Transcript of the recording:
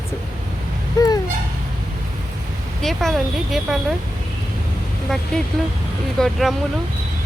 దీపాలండి, దీపాలు, బకెట్లు, ఇదిగో డ్రమ్ములు.